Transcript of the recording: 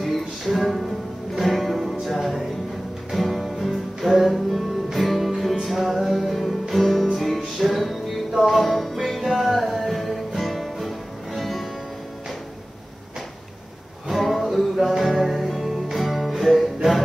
ที่ฉันไม่เข้าใจ เป็นหนึ่งคำถาม ที่ฉันยังตอบไม่ได้ เพราะอะไร เหตุใด